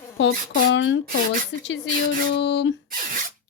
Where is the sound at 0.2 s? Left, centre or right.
Left.